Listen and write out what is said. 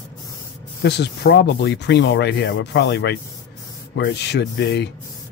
This is probably primo right here. We're probably right where it should be.